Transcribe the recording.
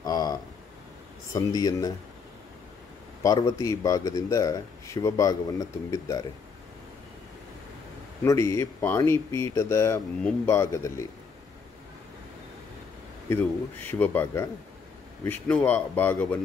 ಆ ಸಂಧಿಯನ್ನು ಪಾರ್ವತಿ ಭಾಗದಿಂದ ಶಿವಭಾಗವನ್ನು ತುಂಬಿದ್ದಾರೆ. ನೋಡಿ, ಪಾಣಿಪೀಠದ ಮುಂಭಾಗದಲ್ಲಿ ಇದು ಶಿವಭಾಗ, ವಿಷ್ಣು ಭಾಗವನ್ನು.